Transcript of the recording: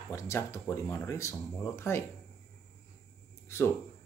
ପର୍ଯ୍ୟାପ୍ତ ପରିମାଣରେ ସମ୍ବଳ ଥାଏ। ସୋ।